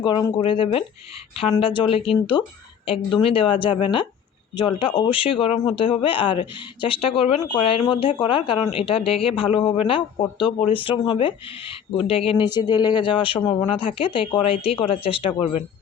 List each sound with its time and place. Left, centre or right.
0.0 s speech: centre